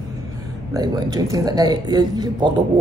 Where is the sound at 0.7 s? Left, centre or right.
Centre.